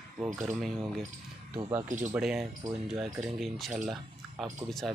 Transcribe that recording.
वो घरों में ही होंगे। तो बाकी जो बड़े हैं वो एंजॉय करेंगे इंशाल्लाह। आपको भी साथ।